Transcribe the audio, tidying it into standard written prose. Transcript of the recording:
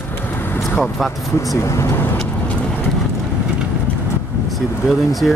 It's called Vatafotsy. You see the buildings here.